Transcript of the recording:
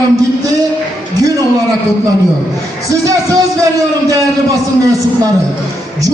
Gitti, gün olarak kutlanıyor. Size söz veriyorum değerli basın mensupları.